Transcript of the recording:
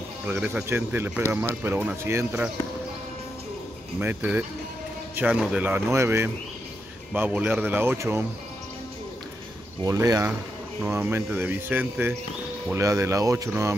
Regresa Chente, le pega mal, pero aún así entra. Mete Chano de la 9. Va a volear de la 8. Volea nuevamente de Vicente. Volea de la 8 nuevamente.